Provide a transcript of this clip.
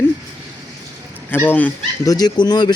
Ebong doji kuno.